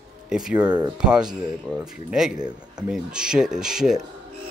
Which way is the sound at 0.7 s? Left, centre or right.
Centre.